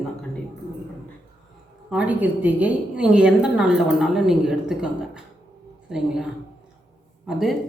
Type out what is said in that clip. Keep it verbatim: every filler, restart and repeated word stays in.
நான் கண்டிப்பாக பண்ணுறேன். ஆடி கிருத்திகை நீங்கள் எந்த நாளில் வேணாலும் நீங்கள் எடுத்துக்கோங்க, சரிங்களா? அது.